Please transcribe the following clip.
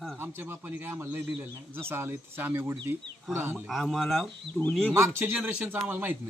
आमच्या बापाने काय आम्हाला लय दिलेलं नाही, जसं आलंय तसं आम्ही उडती पुढं आणलंय. आम्हाला दोन्ही मागच्या जनरेशनचं आम्हाला माहित नाही.